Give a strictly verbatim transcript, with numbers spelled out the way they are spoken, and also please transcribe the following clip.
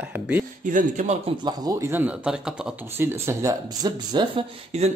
حبيت. إذا كما راكم تلاحظوا، إذا طريقه التوصيل سهلة بزاف بزاف. إذا.